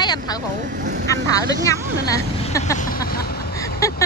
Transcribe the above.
Anh thợ phụ, anh thợ đứng ngắm nữa nè.